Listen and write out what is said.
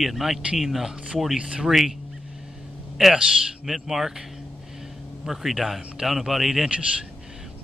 A 1943 S mint mark Mercury dime, down about 8 inches.